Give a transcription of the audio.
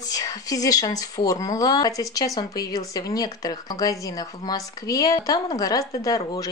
Physicians Formula, хотя сейчас он появился в некоторых магазинах в Москве, там он гораздо дороже.